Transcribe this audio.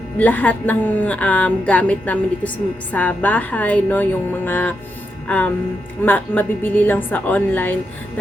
Lahat ng gamit namin dito sa bahay, no, yung mga mabibili lang sa online.